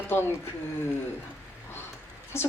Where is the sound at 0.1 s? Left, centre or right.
Left.